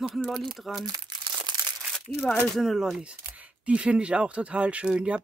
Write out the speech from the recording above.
Noch ein Lolli dran. Überall sind Lollis. Die finde ich auch total schön. Die habe